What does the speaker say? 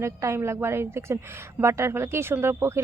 অনেক টাইম লাগবে। আর এই দেখছেন বাটারফ্লাই কি সুন্দর পক্ষী।